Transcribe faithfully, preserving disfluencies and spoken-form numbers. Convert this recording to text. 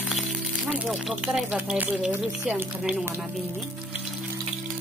इमान एवख्रबद्रायबाथाय रोसिया ओंखारनाय नङाना बेनि।